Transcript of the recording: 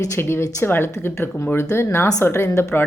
செடி வச்சு வளர்த்துக்கிட்டு இருக்கும் பொழுது நான் சொல்கிற இந்த ப்ராடக்ட்.